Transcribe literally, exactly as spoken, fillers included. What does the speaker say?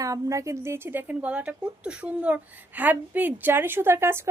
আমরা কিন্তু দিয়েছি, দেখেন গলাটা কত সুন্দর, হ্যাভি জারি সুতার কাজ।